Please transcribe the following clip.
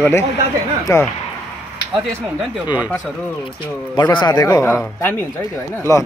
गर्ने? अझ यसमा हुन्छ नि त्यो भटमासहरू, त्यो भटमास साँधेको, दामी हुन्छ है त्यो, होइन? ल।